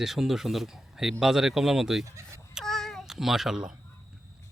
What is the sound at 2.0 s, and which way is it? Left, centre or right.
Speech, right.